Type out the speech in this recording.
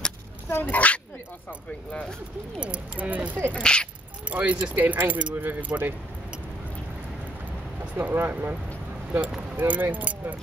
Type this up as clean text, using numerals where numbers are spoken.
Or something like. Oh, he's just getting angry with everybody. That's not right, man. Look, you know what I mean? Look.